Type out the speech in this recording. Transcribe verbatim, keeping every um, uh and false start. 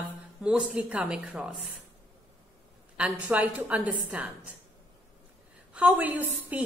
Mostly come across and try to understand. How will you speak?